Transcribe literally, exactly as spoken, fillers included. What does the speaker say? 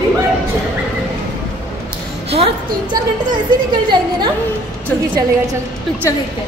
हाँ, तीन चार घंटे तो ऐसे निकल जाएंगे ना। चल, चलेगा, चल पिक्चर देखते हैं।